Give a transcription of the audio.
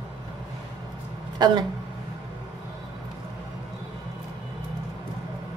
Âm này.